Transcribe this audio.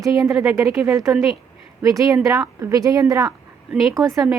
విజయేంద్ర దగ్గరికి వెళ్తుంది. విజయేంద్ర, విజయేంద్ర, నీకోసం.